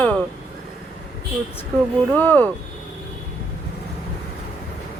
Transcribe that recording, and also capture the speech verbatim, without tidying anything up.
পুচকু বুড়ো।